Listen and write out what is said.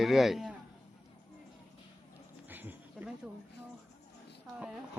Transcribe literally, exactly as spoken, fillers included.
เรื่อย แต่ไม่สูงเท่าเท่าไหร่นะ